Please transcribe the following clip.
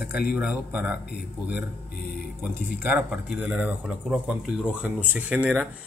Calibrado para poder cuantificar a partir del área bajo la curva cuánto hidrógeno se genera.